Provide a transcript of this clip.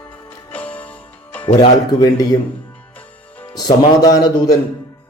ഒരാൾക്ക് വേണ്ടിയും സമാധാനദൂതൻ.